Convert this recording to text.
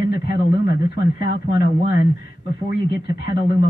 Into Petaluma. This one South 101 before you get to Petaluma.